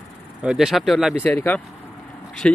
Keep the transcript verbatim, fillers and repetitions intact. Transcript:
De șapte ori la biserică și